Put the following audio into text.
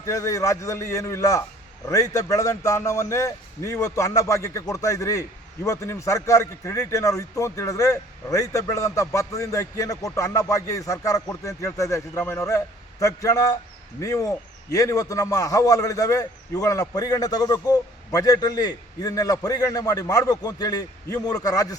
ಹೇಳಿದ್ರೆ ಈ ರಾಜ್ಯದಲ್ಲಿ ಏನೂ ಇಲ್ಲ. ರೈತ ಬೆಳೆದಂಥ ಅನ್ನವನ್ನೇ ನೀವತ್ತು ಅನ್ನಭಾಗ್ಯಕ್ಕೆ ಕೊಡ್ತಾ ಇದ್ದೀರಿ. ಇವತ್ತು ನಿಮ್ಮ ಸರ್ಕಾರಕ್ಕೆ ಕ್ರೆಡಿಟ್ ಏನಾದ್ರು ಇತ್ತು ಅಂತ ಹೇಳಿದ್ರೆ ರೈತ ಬೆಳೆದಂಥ ಭತ್ತದಿಂದ ಅಕ್ಕಿಯನ್ನು ಕೊಟ್ಟು ಅನ್ನಭಾಗ್ಯ ಈ ಸರ್ಕಾರ ಕೊಡ್ತೇನೆ ಅಂತ ಹೇಳ್ತಾ ಇದೆ ಸಿದ್ದರಾಮಯ್ಯನವರೇ. ತಕ್ಷಣ ನೀವು ಏನಿವತ್ತು ನಮ್ಮ ಅಹವಾಲುಗಳಿದ್ದಾವೆ, ಇವುಗಳನ್ನು ಪರಿಗಣನೆ ತಗೋಬೇಕು. ಬಜೆಟಲ್ಲಿ ಇದನ್ನೆಲ್ಲ ಪರಿಗಣನೆ ಮಾಡಿ ಮಾಡಬೇಕು ಅಂತೇಳಿ ಈ ಮೂಲಕ ರಾಜ್ಯ.